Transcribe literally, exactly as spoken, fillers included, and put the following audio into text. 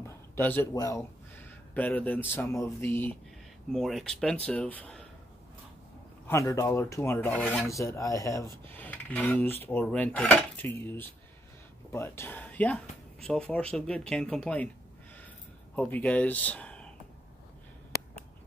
Does it well, better than some of the more expensive hundred dollar, two hundred dollar ones that I have used or rented to use. But yeah, so far so good, can't complain. Hope you guys